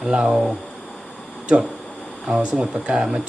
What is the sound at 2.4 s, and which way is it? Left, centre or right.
Speech, right.